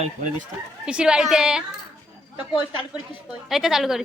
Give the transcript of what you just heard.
পিসির বাড়িতে। এই তো চালু করি।